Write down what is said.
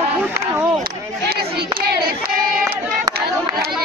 Que si quiere ser tratado.